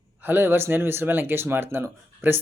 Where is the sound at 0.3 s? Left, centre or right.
Right.